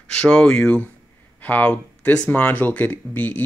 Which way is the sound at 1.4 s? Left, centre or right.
Left.